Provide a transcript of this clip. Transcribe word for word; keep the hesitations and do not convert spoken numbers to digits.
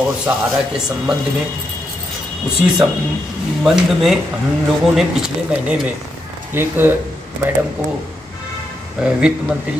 और सहारा के संबंध में, उसी संबंध में हम लोगों ने पिछले महीने में एक मैडम को वित्त मंत्री।